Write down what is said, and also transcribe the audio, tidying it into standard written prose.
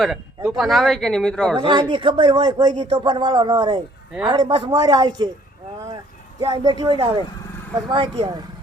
તુફાન આવે કે નહીં મિત્રો? મને આની ખબર હોય, કોઈ દી તોફાન વાળો ન રહે. આગળ બસ મારે આવી છે. હા, જ્યાં બેઠી હોય ને આવે, બસ માહિતી આવે.